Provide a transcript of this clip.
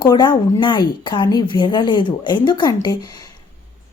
కూడా ఉన్నాయి, కానీ విరగలేదు. ఎందుకంటే.